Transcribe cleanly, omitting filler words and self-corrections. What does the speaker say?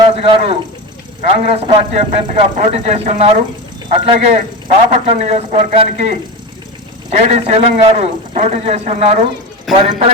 రాజు గారు కాంగ్రెస్ పార్టీ అభ్యర్థిగా పోటీ చేసి ఉన్నారు. అట్లాగే బాపట్ల నియోజకవర్గానికి జేడి శీలం గారు పోటీ చేసి ఉన్నారు. వారిద్దరి.